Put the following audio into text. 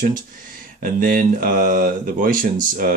And then the Boeotians